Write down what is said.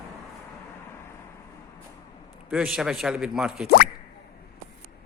Böyük şəbəkəli bir marketin.